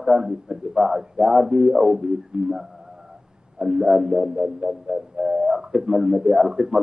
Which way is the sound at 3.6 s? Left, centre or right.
Right.